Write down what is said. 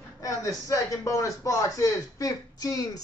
And the second bonus box is 15.